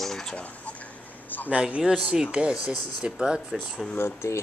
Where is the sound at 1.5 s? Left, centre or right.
Centre.